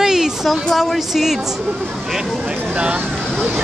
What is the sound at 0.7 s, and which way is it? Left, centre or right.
A woman's voice, centre.